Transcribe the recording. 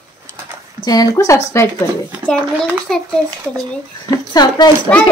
ଚ୍ୟାନେଲକୁ ସବସ୍କ୍ରାଇବ କରିବେ। ଚ୍ୟାନେଲକୁ ସବସ୍କ୍ରାଇବ କରିବେ। ସରପ୍ରାଇଜ କରିବେ।